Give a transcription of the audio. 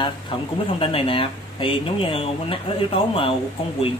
Thuận cũng biết thông tin này nè, thì giống như yếu tố mà con quyền.